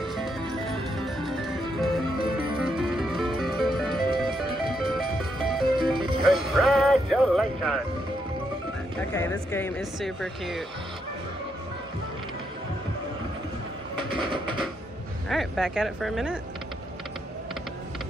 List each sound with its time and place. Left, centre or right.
0.0 s music: centre
9.1 s speech: centre
14.1 s a sound: centre
15.2 s speech: centre